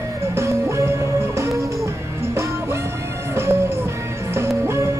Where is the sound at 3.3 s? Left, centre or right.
Right.